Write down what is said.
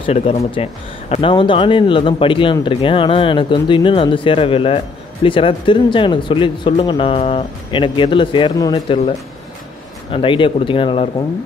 எடுக்க ஆரம்பித்தேன். நான் வந்து ஆன்லைனில் தான் படிக்கலான்ட்டு இருக்கேன். ஆனால் எனக்கு வந்து இன்னும் நான் வந்து சேரவே இல்லை. ப்ளீஸ் யாராவது தெரிஞ்சால் எனக்கு சொல்லுங்கள். நான் எனக்கு எதில் சேரணுன்னே தெரில. அந்த ஐடியா கொடுத்தீங்கன்னா நல்லாயிருக்கும்.